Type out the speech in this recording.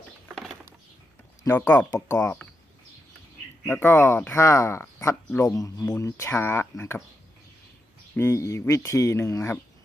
แล้วก็ประกอบ แล้วก็ถ้าพัดลมหมุนช้านะครับ มีอีกวิธีหนึ่งนะครับ